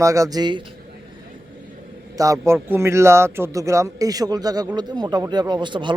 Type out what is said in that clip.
সোনাগাজী, তারপর কুমিল্লা, চৌদ্দগ্রাম, এই সকল জায়গাগুলোতে মোটামুটি আপনার অবস্থা ভালো।